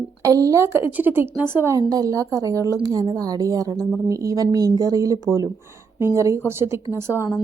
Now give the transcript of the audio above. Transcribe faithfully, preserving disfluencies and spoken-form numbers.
എല്ലാ ഇച്ചിരി തിക്നെസ് വേണ്ട എല്ലാ കറികളിലും ഞാനത് ആഡ് ചെയ്യാറുണ്ട്. നമ്മുടെ ഈവൻ മീൻ കറിയിൽ പോലും, മീൻ കറി കുറച്ച് തിക്നെസ് വേണം.